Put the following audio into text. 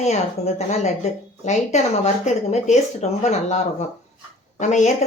இருக்கும் இந்த தெனை லட்டு. லைட்டாக நம்ம வறுத்து எடுக்கும்போது டேஸ்ட் ரொம்ப நல்லாயிருக்கும். நம்ம ஏற்கனவே.